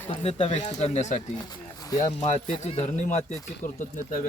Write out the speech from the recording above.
कृतज्ञता व्यक्त करण्यासाठी या मातेची, धरणी मातेची कृतज्ञता.